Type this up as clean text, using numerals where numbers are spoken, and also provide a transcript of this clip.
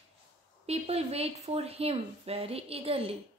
People wait for him very eagerly.